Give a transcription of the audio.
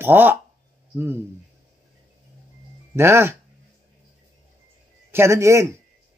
เพราะ นะ แค่นั้นเอง